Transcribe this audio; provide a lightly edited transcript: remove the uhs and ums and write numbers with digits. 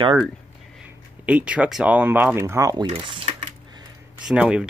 Dart. 8 trucks all involving Hot Wheels. So now we have